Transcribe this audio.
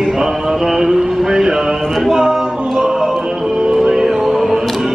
Whoa, whoa.